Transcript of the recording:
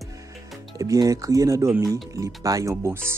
Ebyen, kriye nan dòmi, li pa yon bon.